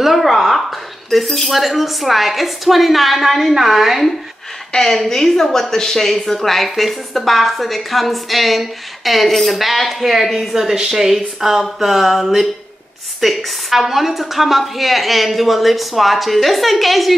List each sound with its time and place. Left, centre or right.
0.0 s a woman's voice: centre
4.7 s a woman's voice: centre